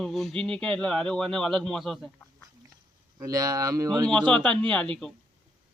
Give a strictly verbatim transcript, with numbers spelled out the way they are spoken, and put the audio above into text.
ઊંઝી નહીં કે એટલે અરે ઓને અલગ મોસો છે. એટલે અમે વળી હું મોસો કીધું હતા જ નહીં આલી કહું.